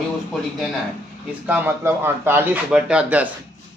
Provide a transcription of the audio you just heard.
उसको लिख देना है। इसका मतलब 48/10।